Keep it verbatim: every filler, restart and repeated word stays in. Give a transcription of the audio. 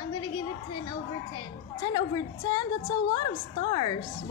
I'm gonna give it ten over ten. ten over ten? That's a lot of stars.